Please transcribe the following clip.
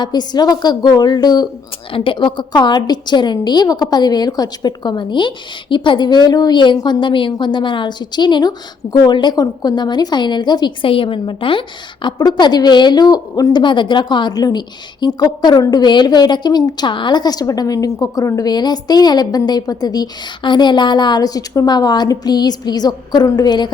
ఆఫీస్లో ఒక గోల్డ్ అంటే ఒక కార్డు ఇచ్చారండి, ఒక 10,000 ఖర్చు పెట్టుకోమని. ఈ 10,000 ఏం కొందాం ఏం కొందాం అని ఆలోచించి నేను గోల్డే కొనుక్కుందామని ఫైనల్గా ఫిక్స్ అయ్యామన్నమాట. అప్పుడు 10,000 ఉంది మా దగ్గర కార్డులోని. ఇంకొక 2,000 వేయడానికి మేము చాలా కష్టపడ్డామండి. ఇంకొక 2,000 వేస్తే ఈ నెల ఇబ్బంది అయిపోతుంది అని ఎలా అలా ఆలోచించుకుని మా వారిని ప్లీజ్ ప్లీజ్ ఒక్క 2,000.